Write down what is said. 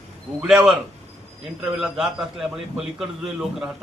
उघड्यावर इंटरव्ह्यूला जात असल्यामुळे पलीकडे जे लोक राहतात.